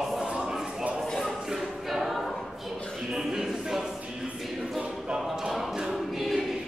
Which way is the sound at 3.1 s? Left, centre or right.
Centre.